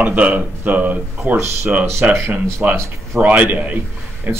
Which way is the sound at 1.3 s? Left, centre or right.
Right.